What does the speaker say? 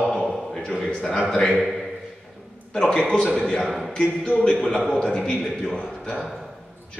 8, regioni che stanno al 3. Però che cosa vediamo? Che dove quella quota di PIL è più alta,